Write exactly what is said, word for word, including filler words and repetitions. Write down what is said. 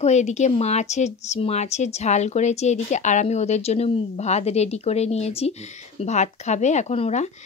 এদিকে মাছের মাছের ঝাল করেছি এদিকে, আর আমি ওদের জন্য ভাত রেডি করে নিয়েছি, ভাত খাবে এখন ওরা।